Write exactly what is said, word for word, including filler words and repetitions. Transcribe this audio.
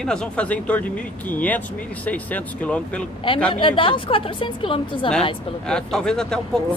Nós vamos fazer em torno de mil e quinhentos, mil e seiscentos quilômetros pelo caminho. É, É, dá uns quatrocentos quilômetros a né? mais pelo que é, talvez até um pouco.